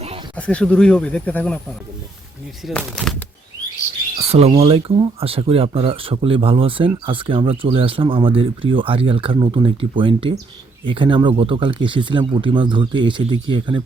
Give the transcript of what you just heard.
আজকে শুধু রুই হবে, দেখতে থাকুন আপনারা। আসসালামু আলাইকুম, আশা করি আপনারা সকলে ভালো আছেন। আজকে আমরা চলে আসলাম আমাদের প্রিয় আড়িয়াল খাঁর নতুন একটি পয়েন্টে। এখানে আমরা গতকালকে এসেছিলাম পুঁটি মাছ ধরতে, এসে দেখি এখানে।